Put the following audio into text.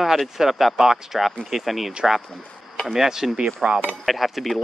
How to set up that box trap in case I need to trap them. I mean, that shouldn't be a problem. I'd have to be